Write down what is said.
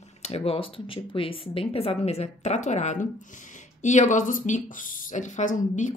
Eu gosto, tipo esse, bem pesado mesmo, é tratorado. E eu gosto dos bicos. Ele faz um bico.